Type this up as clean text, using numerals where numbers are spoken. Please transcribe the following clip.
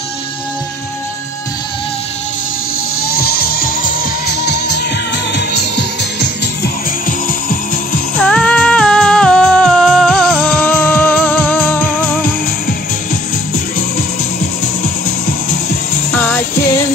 Oh, I can.